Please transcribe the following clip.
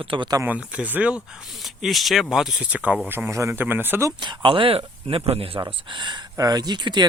Там он кизил і ще багато всього цікавого, що може знайти в мене в саду, але не про них зараз. Її квіти я